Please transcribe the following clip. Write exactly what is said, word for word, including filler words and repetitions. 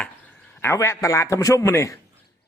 เอาแวะตลาดท่านผู้ชมมานี่